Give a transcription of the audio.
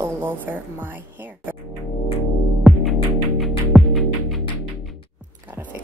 All over my hair. Gotta fix.